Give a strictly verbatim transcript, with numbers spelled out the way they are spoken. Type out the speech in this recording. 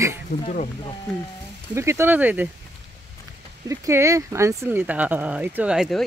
흔들어 흔들어. 음, 물기 떨어져야 돼. 이렇게 많습니다. 이쪽 아이도.